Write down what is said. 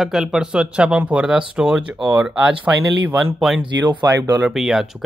कल परसों अच्छा पंप हो रहा था स्टोर्ज और आज फाइनली $1.05 पे ही आ चुका।